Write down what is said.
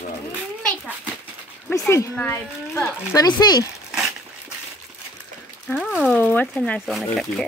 Makeup. Let me see. My book. Let me see. Oh, what's a nice little makeup kit.